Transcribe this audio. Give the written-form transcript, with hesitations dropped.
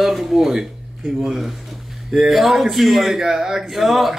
Lover boy. He was. Yeah, I can see why they got. I can see why.